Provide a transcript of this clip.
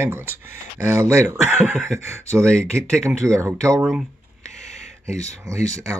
Ambulance. Later. So they take him to their hotel room. He's out.